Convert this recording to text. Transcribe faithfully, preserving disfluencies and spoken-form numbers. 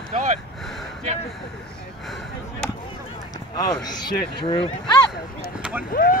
Done. Oh shit, Drew. Up.